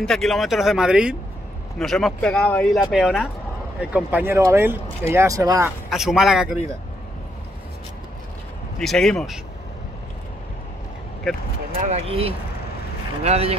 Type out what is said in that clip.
30 kilómetros de Madrid, nos hemos pegado ahí la peona, el compañero Abel, que ya se va a su Málaga querida. Y seguimos. Pues nada, aquí, con ganas de llegar.